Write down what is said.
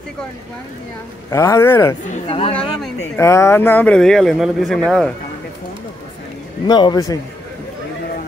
Sí, con el guardia. Ah, ¿de veras? Disimuladamente. Ah, no, hombre, dígale, no les dicen nada. Estaban de fondo, pues ahí. No, pues sí.